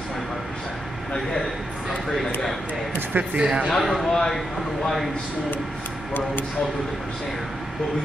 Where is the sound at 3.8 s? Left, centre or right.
Centre.